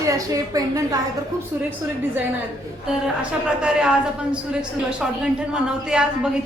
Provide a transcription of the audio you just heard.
असे पेंडंट आहे, तर खूप सुरेख सुरेख डिझाईन आहेत. तर अशा प्रकारे आज आपण सुरेख सुरेख शॉर्ट गंठन बनवते आज बघितलं.